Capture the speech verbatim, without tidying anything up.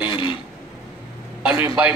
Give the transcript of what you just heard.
Ano yung